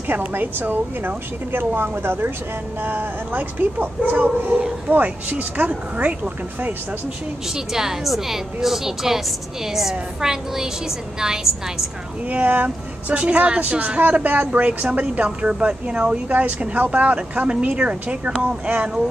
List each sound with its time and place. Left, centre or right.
0.1 s speech: right
7.5 s a woman's voice: centre
12.3 s a woman's voice: right
16.3 s a woman's voice: right